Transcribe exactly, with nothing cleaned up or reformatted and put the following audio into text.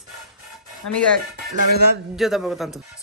Amiga, la verdad, yo tampoco tanto.